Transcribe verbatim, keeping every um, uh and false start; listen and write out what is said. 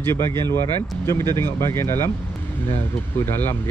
Je bahagian luaran. Jom kita tengok bahagian dalam. Ini rupa dalam dia.